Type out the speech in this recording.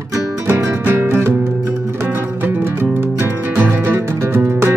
(no speech)